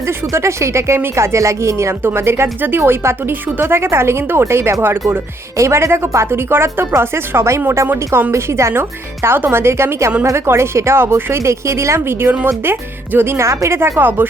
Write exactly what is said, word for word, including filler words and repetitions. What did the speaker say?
যে সুতোটা সেইটাকে আমি কাজে লাগিয়ে নিলাম। তোমাদের কাছে যদি ওই পাতুরির সুতো থাকে তাহলে কিন্তু ওটাই ব্যবহার করো। এইবারে দেখো, পাতুরি করার তো প্রসেস সবাই মোটামুটি কম বেশি জানো, তাও তোমাদেরকে আমি কেমনভাবে করে সেটা অবশ্যই দেখিয়ে দিলাম ভিডিওর মধ্যে। যদি না পেরে থাকো অবশ্যই।